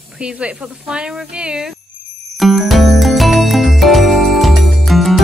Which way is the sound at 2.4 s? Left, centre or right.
Centre.